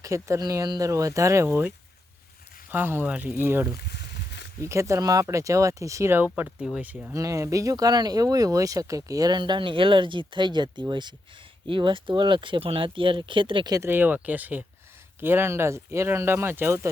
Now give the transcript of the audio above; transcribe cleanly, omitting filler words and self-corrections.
ખેતરની અંદર વધારે હોય ફાહુવાળી ઈયળો, એ ખેતરમાં આપણે જવાથી શીરા ઉપડતી હોય છે. અને બીજું કારણ એવું હોઈ શકે કે એરંડાની એલર્જી થઈ જતી હોય છે, એ વસ્તુ અલગ છે. પણ અત્યારે ખેતરે ખેતરે એવા કેસ છે કે એરંડામાં જાવ તો.